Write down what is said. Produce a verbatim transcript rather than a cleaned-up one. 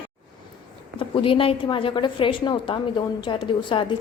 आता पुदिना इथे माझ्याकडे फ्रेश नव्हता, मी दोन चार दिवसाआधी.